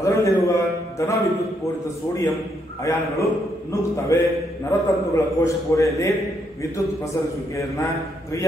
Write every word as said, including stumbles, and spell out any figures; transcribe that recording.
ಅದರಲ್ಲಿರುವ ಧನ ವಿದ್ಯುತ್ ಪೂರಿತ ಸೋಡಿಯಂ ಅಯಾನುಗಳು ನುಗ್ಗುತ್ತವೆ. ನರತಂತುಗಳ ಕೋಶ ಪೊರೆಯಲ್ಲಿ ವಿದ್ಯುತ್ ಪ್ರಸರಿಸುವಿಕೆಯನ್ನ ಕ್ರಿಯಾ.